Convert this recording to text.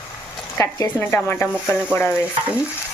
Cut చేసిన టమాటా ముక్కల్ని కూడా వేసుకుని.